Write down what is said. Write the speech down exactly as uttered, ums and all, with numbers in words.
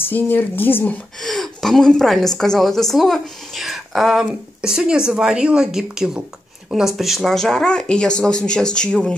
Синергизмом. По-моему, правильно сказала это слово. Сегодня я заварила гибкий лук. У нас пришла жара, и я с удовольствием сейчас чаевничаю.